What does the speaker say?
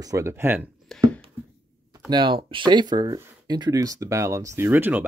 For the pen. Now, Sheaffer introduced the balance, the original